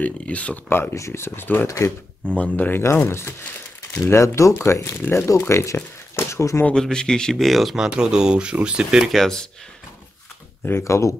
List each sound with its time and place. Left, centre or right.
0.0 s speech: centre
0.7 s speech: left
3.1 s speech: left
4.2 s speech: left
6.7 s speech: centre
9.1 s speech: centre
10.8 s speech: left